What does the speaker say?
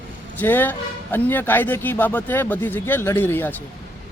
જે અન્ય કાયદેકીય બાબતે બધી જગ્યાએ લડી રહ્યા છે.